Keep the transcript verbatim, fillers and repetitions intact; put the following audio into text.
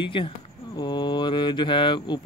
ठीक है। और जो है।